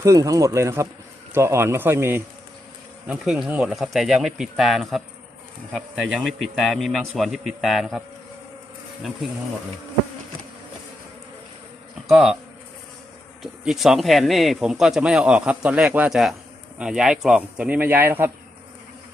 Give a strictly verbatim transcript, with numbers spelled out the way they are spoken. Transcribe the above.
ผึ้งทั้งหมดเลยนะครับ ตัวอ่อนไม่ค่อยมี น้ำผึ้งทั้งหมดแล้วครับ แต่ยังไม่ปิดตานะครับ นะครับ แต่ยังไม่ปิดตา มีบางส่วนที่ปิดตานะครับ น้ำผึ้งทั้งหมดเลย ก็ อีกสองแผ่นนี่ผมก็จะไม่เอาออกครับ ตอนแรกว่าจะ ย้ายกล่อง ตอนนี้ไม่ย้ายแล้วครับ